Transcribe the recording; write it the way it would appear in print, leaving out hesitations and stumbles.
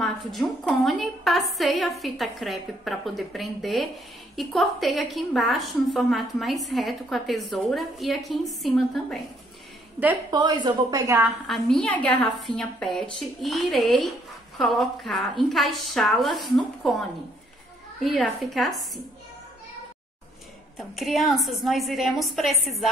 De um cone, passei a fita crepe para poder prender e cortei aqui embaixo no formato mais reto com a tesoura e aqui em cima também. Depois eu vou pegar a minha garrafinha PET e irei colocar, encaixá-la no cone. Irá ficar assim. Então, crianças, nós iremos precisar